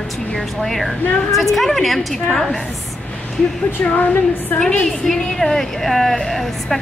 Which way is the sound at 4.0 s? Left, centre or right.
Left.